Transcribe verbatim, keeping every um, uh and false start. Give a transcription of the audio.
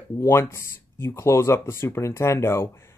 Once you close up the Super Nintendo.